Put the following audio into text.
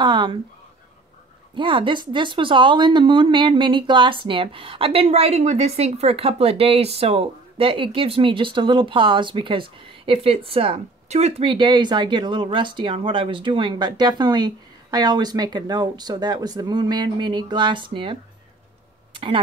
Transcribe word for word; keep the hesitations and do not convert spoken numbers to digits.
Um, yeah, this, this was all in the Moonman Mini Glass Nib. I've been writing with this ink for a couple of days, so that it gives me just a little pause, because if it's um, two or three days, I get a little rusty on what I was doing, but definitely I always make a note. So that was the Moonman Mini Glass Nib. And I